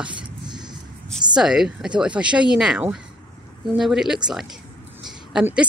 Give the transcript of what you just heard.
So I thought if I show you now, you'll know what it looks like. This